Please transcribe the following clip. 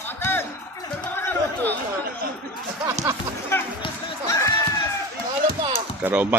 Karoma.